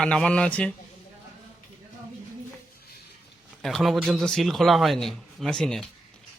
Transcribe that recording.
নামানো আছে, এখনো পর্যন্ত সিল খোলা হয়নি মেশিনের।